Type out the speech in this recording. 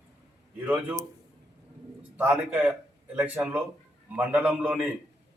ఈరోజు స్థానిక ఎలక్షన్లో మండలంలోని